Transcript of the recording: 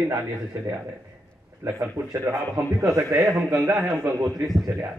नाले से चले आ रहे थे। लखनपुर क्षेत्र, अब हम भी कह सकते हैं हम गंगा हैं, हम गंगोत्री से चले आ रहे।